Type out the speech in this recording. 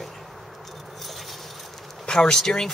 Power steering.